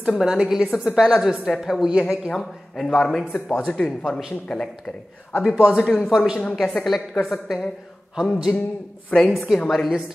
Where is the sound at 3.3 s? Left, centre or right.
Left.